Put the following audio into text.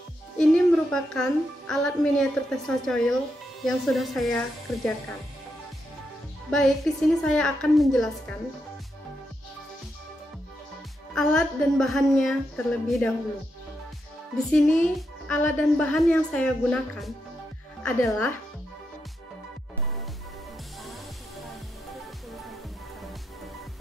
Ini merupakan alat miniatur Tesla coil yang sudah saya kerjakan. Baik, di sini saya akan menjelaskan alat dan bahannya terlebih dahulu. Di sini alat dan bahan yang saya gunakan adalah